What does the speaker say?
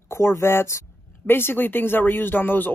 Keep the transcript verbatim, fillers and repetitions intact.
Corvettes, basically things that were used on those